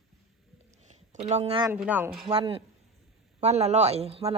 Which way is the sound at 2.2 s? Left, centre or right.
Centre.